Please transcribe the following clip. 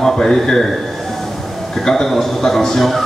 Vamos a pedir que cante con nosotros esta canción.